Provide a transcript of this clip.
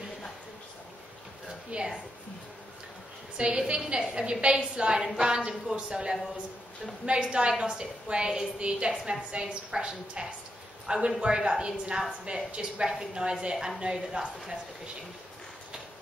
Yeah. So you're thinking of your baseline and random cortisol levels. The most diagnostic way is the dexamethasone suppression test. I wouldn't worry about the ins and outs of it, just recognise it and know that that's the test for Cushing.